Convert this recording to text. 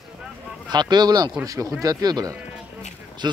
Haqqi yo'q bilan qurishga, hujjati yo'q bilan. Siz.